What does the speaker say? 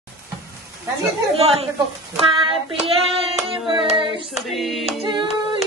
Happy anniversary to.